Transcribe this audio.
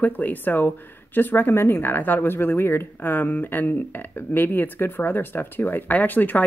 Quickly. So just recommending that. I thought it was really weird. And maybe it's good for other stuff too. I actually tried.